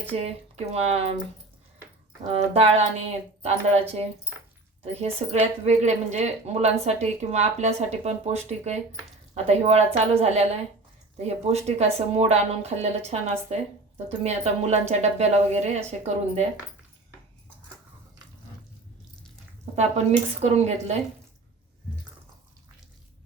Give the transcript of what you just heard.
किंवा डाळ आणि तांदळाचे. तर हे सगळ्यात वेगळे म्हणजे मुलांसाठी किंवा आपल्यासाठी पण पौष्टिक आहे. आता हिवाळा चालू झालेला आहे, तर हे पौष्टिक असं मोड आणून खाल्लेलं छान असतंय. तर तुम्ही आता मुलांच्या डब्याला वगैरे असे करून द्या. आता आपण मिक्स करून घेतलंय.